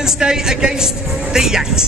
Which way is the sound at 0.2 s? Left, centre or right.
Centre.